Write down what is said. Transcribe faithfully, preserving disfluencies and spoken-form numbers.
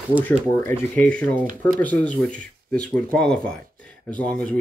worship or educational purposes, which this would qualify, as long as we